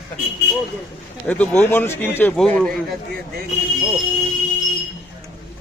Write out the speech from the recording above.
এই তো বহু মানুষ কিনছে, বহু।